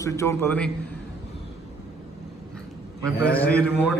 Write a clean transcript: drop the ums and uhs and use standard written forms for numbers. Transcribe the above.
Switch on, पता नहीं। मैं press the remote.